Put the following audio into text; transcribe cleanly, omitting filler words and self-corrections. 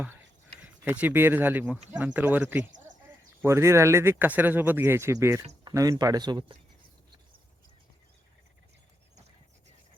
ह्याची बेर झाली, मग नंतर वरती वरती राहिले ती कचऱ्यासोबत घ्यायची बेर, नवीन पाड्यासोबत.